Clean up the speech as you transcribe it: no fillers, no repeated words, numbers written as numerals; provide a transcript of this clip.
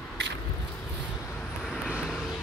(no speech)